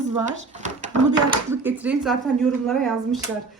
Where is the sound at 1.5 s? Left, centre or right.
Centre.